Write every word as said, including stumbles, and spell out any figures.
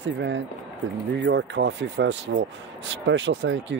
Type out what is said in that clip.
Event, the New York Coffee Festival. Special thank you.